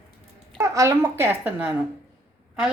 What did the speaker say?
అల్లం ముక్క వేస్తున్నాను.